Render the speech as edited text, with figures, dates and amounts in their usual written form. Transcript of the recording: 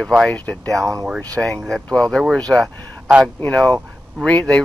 Revised it downward, saying that, well, there was a you know, they